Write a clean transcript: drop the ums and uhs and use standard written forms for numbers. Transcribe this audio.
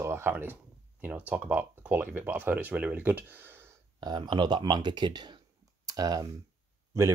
I can't really, you know, talk about the quality of it, but I've heard it's really, really good. I know that Manga Kid really,